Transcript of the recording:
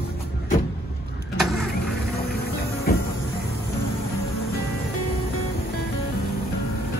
(no speech)